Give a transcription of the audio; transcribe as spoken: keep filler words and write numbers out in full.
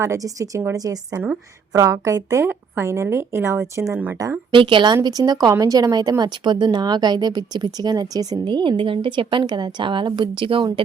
ఆ రోజు స్టిచ్చింగ్ కూడా చేస్తాను. ఫ్రాక్ అయితే ఫైనల్లీ ఇలా వచ్చిందనమాట. మీకు ఎలా అనిపించిందో కామెంట్ చేయడం అయితే మర్చిపోద్దు. నాకైతే పిచ్చి పిచ్చిగా నచ్చేసింది. ఎందుకంటే చెప్పాను కదా, చాలా బుజ్జిగా ఉంటుంది.